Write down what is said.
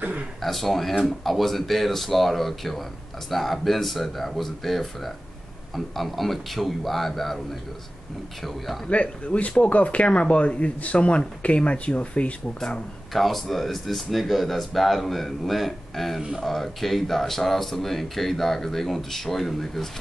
That's on him. I wasn't there to slaughter or kill him. That's not. I've been said that. I wasn't there for that. I'm gonna kill you iBattle niggas. I'm gonna kill y'all. We spoke off camera about someone came at you on Facebook. Counselor, it's this nigga that's battling Lint and K-Dot. Shout outs to Lint and K-Dot because they gonna destroy them niggas.